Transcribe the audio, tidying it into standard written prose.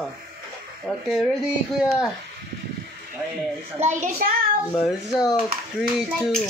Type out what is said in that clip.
Okay, ready, Kuya? Like the show. Myself, 3, 2,